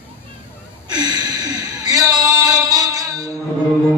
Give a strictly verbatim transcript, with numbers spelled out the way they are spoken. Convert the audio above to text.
يا.